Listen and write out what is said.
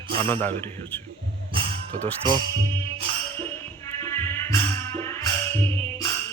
આનંદ આવી રહ્યો છે. તો દોસ્તો.